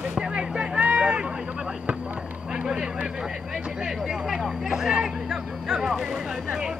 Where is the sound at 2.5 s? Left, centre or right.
Right.